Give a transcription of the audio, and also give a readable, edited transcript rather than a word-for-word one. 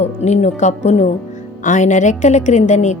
నిన్ను కప్పును, ఆయన రెక్కల క్రింద నీ.